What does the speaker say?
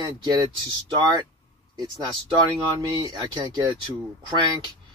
Can't get it to start. It's not starting on me. I can't get it to crank.